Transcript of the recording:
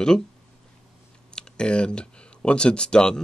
Middle. And once it's done,